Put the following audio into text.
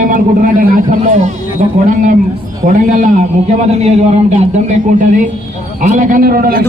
ఏమనుకుంటున్నారంటే రాష్ట్రంలో ఒక కొడంగల్ ముఖ్యమంత్రి నియోజకవర్గం అంటే అర్థం ఎక్కువ ఉంటుంది. వాళ్ళకన్నా 2 లక్షలు.